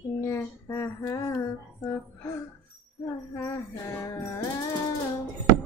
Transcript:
No.